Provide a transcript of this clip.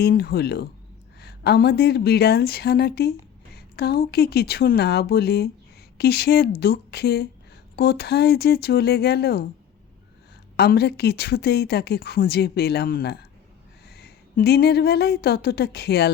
দিন হলো আমাদের বিড়াল ছানাটি কাউকে কিছু না বলে কিসের দুঃখে কোথায় যে চলে গেল, আমরা কিছুতেই তাকে খুঁজে পেলাম না। দিনের বেলায় ততটা খেয়াল।